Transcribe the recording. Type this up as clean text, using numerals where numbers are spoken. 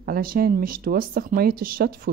علشان مش توسخ مية الشطف.